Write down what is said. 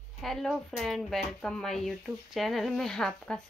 Hello friend, welcome my YouTube channel में आपका।